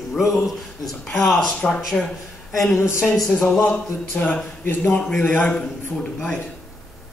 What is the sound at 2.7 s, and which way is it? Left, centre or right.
Speech, left.